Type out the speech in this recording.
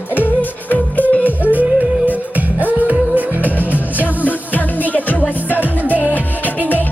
헷갈린 우리. 처음부터 네가 좋았었는데 하필 내.